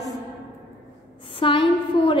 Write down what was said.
Sin 4.